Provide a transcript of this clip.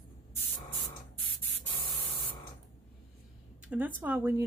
And that's why when you